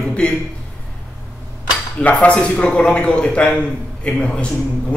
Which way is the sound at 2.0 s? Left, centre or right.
Left.